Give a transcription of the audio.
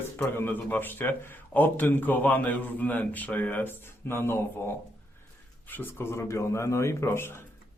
Sprawione, zobaczcie. Otynkowane już wnętrze jest na nowo. Wszystko zrobione. No i proszę.